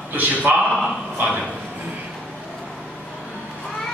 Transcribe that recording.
तो शिफा पा जाता है।